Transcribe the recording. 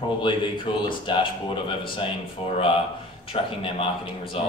Probably the coolest dashboard I've ever seen for tracking their marketing results.